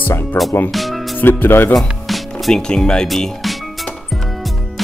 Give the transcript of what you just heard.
Same problem. Flipped it over, thinking maybe.